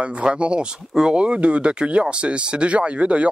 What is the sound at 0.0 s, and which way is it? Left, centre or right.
Speech, right.